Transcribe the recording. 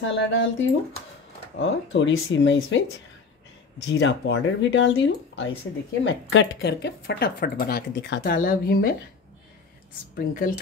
मसाला डालती हूँ और थोड़ी सी मैं इसमें जीरा पाउडर भी डाल दी हूँ। और इसे देखिए मैं कट करके फटाफट बना के दिखा। मसाला भी मैं स्प्रिंकल।